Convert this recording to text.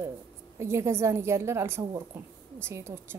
እየገዛን እያለን አልሰወርኩም ሴቶችን።